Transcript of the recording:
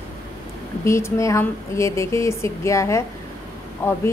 बीच में हम ये देखिए ये सिक गया है और।